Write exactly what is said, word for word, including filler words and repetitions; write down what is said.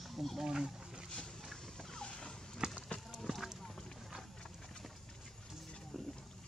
ខ្ញុំបងនេះ។